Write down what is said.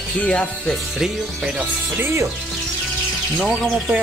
Aquí hace frío, pero frío. No como